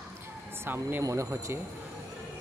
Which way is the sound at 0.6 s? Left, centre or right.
Right.